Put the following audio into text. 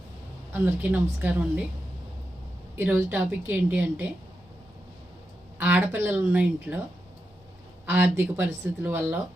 అందరికీ నమస్కారం అండి. ఈరోజు టాపిక్ ఏంటి అంటే, ఆడపిల్లలు ఉన్న ఇంట్లో ఆర్థిక పరిస్థితుల వల్ల.